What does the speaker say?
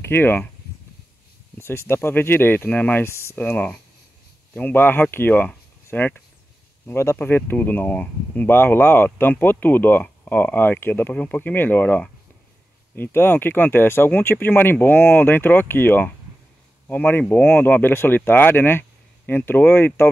Aqui, ó. Não sei se dá pra ver direito, né? Mas, olha lá, ó. Tem um barro aqui, ó, certo? Não vai dar pra ver tudo, não, ó. Um barro lá, ó, tampou tudo, ó. Ó, aqui, ó, dá pra ver um pouquinho melhor, ó. Então, o que acontece? Algum tipo de marimbondo entrou aqui, ó. Uma marimbondo, uma abelha solitária, né? Entrou e talvez.